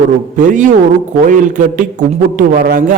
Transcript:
ஒரு பெரிய ஒரு கோயில் கட்டி கும்பிட்டு வர்றாங்க.